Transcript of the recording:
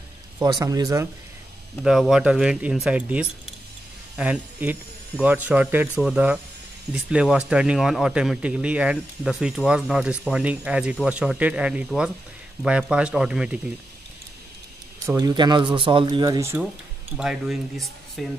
For some reason the water went inside this and it got shorted, so the display was turning on automatically and the switch was not responding as it was shorted and it was bypassed automatically. So you can also solve your issue by doing this same.